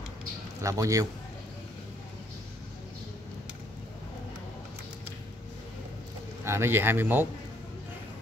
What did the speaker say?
Là bao nhiêu? À, nó về 21.